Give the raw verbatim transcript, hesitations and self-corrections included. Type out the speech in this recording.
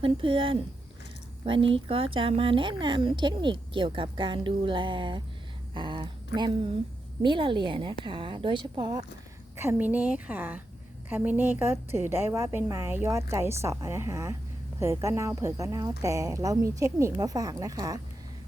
เพื่อนๆ วันนี้ก็จะมาแนะนำเทคนิคเกี่ยวกับการดูแล แมมมิลาเลียนะคะ โดยเฉพาะ คามิเน่ค่ะ คามิเน่ก็ถือได้ว่าเป็นไม้ยอดใจเสาะนะคะ เผลอก็เน่าเผลอก็เน่าแต่เรามีเทคนิคมาฝากนะคะ